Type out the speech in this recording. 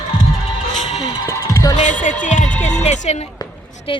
চলে এসেছি আজকে স্টেশন।